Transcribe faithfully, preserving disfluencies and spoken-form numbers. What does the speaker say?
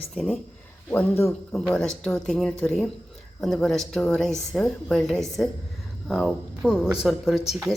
ಒಂದು ಬೌಲಷ್ಟು ತೆಂಗಿನ ತುರಿ, ಒಂದು ಬೌಲಷ್ಟು rice, boiled rice, ಉಪ್ಪು ಸ್ವಲ್ಪ ರುಚಿಗೆ.